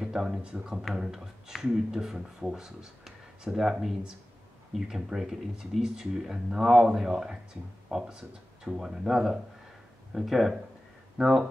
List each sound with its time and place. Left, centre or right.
0.0 s speech: centre
4.7 s speech: centre
11.1 s speech: centre